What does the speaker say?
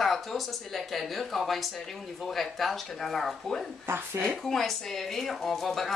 Tantôt, ça c'est la canule qu'on va insérer au niveau rectal jusque dans l'ampoule. Parfait. Un coup inséré, on va brancher.